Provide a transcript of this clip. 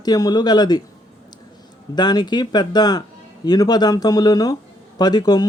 గలది. దానికి పెద్ద ఇనుప దంతములును 10 కొమ్ములు.